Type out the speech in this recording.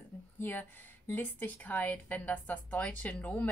Hier Listigkeit, wenn das das deutsche Nomen